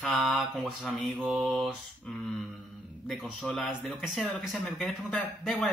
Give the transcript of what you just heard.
Con vuestros amigos, de consolas, de lo que sea, de lo que sea, me queréis preguntar, da igual.